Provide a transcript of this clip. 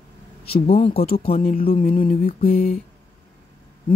Ṣùgbọ́n nǹkan tó kan ní lóminú ni wípé.